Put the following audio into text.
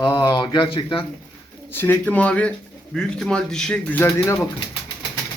Aa, gerçekten sinekli mavi büyük ihtimal dişi, güzelliğine bakın.